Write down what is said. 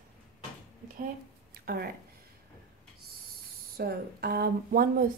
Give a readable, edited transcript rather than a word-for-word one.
Okay, all right. So one more